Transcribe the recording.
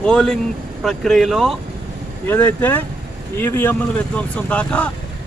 Polling ప్రక్రియలో ఏదైతే ఈవీఎంల విధ్వంసం దాకా.